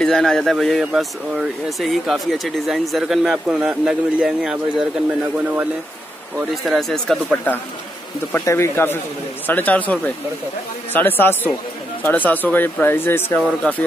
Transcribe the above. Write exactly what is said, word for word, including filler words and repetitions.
Design आ जाता है भैया के पास। और ऐसे ही काफ़ी अच्छे डिज़ाइन जरकन में आपको नग मिल जाएंगे। यहाँ पर जरकन में नग होने वाले हैं। और इस तरह से इसका दुपट्टा, दुपट्टा भी काफ़ी साढ़े चार सौ रुपये, साढ़े सात सौ, साढ़े सात सौ का ये प्राइस है इसका। और काफ़ी।